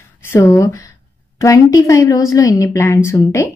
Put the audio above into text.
so 25 రోజులో ఎన్ని plants ఉంటే